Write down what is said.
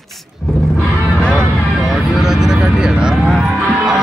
Audio രാജിനെ കാട്ടിയാടാ.